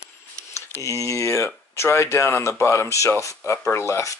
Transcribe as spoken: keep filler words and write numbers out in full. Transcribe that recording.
Yeah, try down on the bottom shelf, upper left.